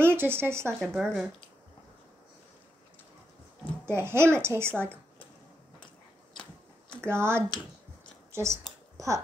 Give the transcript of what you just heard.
Me, it just tastes like a burger. To him, it tastes like God just put.